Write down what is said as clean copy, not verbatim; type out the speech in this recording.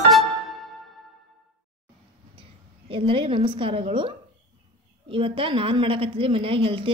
ಎಲ್ಲರಿಗೂ ನಮಸ್ಕಾರಗಳು. ಇವತ್ತು ನಾನು ಮಾಡಕತ್ತಿದ್ರೆ ಮನ್ಯಾಗ ಹೆಲ್ತಿ.